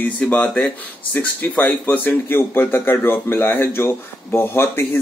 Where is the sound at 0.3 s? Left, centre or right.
Centre.